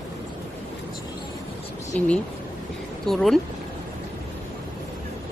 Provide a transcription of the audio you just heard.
Ini turun.